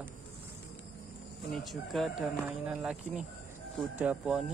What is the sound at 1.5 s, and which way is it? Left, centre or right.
Speech, centre.